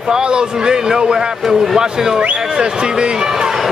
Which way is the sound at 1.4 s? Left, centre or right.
Centre.